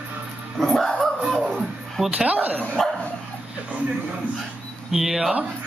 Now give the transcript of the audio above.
Well, tell it. Yeah.